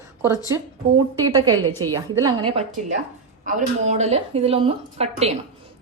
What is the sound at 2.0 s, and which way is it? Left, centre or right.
A woman's voice, centre.